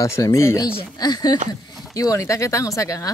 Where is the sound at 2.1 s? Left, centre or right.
Left.